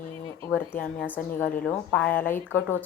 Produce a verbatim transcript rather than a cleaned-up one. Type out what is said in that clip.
वरती आम्ही असं निघालेलो. पायाला इतकं टोच.